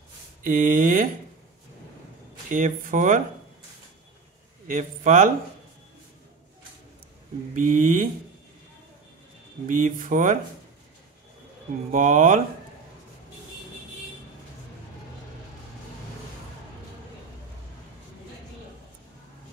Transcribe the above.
A for apple, B for ball.